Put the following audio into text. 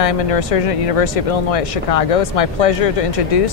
I'm a neurosurgeon at University of Illinois at Chicago. It's my pleasure to introduce